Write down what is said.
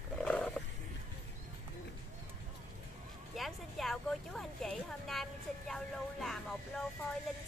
Dạ em xin chào cô chú anh chị, hôm nay em xin giao lưu là một lô phôi linh.